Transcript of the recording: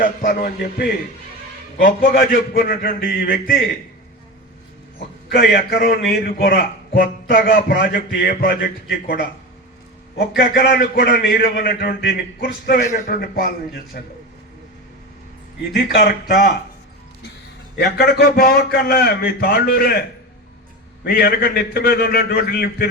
చేస్తాను అని చెప్పి గొప్పగా చెప్పుకున్నటువంటి ఈ వ్యక్తి ఒక్క ఎకరం నీరు కూడా కొత్తగా ప్రాజెక్టు ఏ ప్రాజెక్టుకి కూడా ఒక్క ఎకరానికి కూడా నీరు ఇవ్వనటువంటి నికృష్టమైనటువంటి పాలన చేశాడు. ఇది కరెక్టా? ఎక్కడికో పోవక్కర్లే, మీ తాళ్ళూరే, మీ వెనక నెత్తి మీద ఉన్నటువంటి లిఫ్ట్.